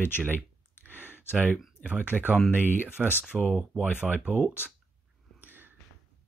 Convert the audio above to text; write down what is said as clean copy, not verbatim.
Individually. So if I click on the first floor Wi-Fi port,